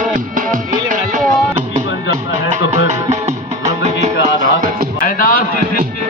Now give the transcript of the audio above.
बन जाता है तो फिर जिंदगी का आधा।